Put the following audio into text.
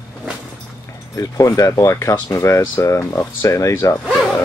It was pointed out by a customer of ours after setting these up.